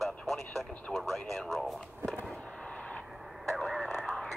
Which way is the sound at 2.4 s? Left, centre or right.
Centre.